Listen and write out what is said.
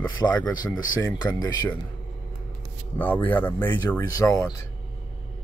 The flag was in the same condition. Now we had a major resort.